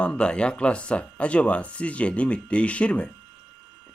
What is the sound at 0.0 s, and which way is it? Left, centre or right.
Speech, centre.